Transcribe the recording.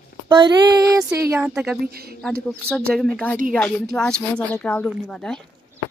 परे से यहाँ तक। अभी यहाँ देखो सब जगह में गाड़ी गाड़ी है, मतलब आज बहुत ज़्यादा क्राउड होने वाला है।